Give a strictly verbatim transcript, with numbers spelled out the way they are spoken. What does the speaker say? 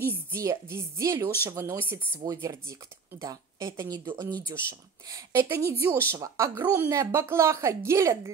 Везде, везде Леша выносит свой вердикт. Да, это не, не дешево. Это не дешево. Огромная баклаха геля.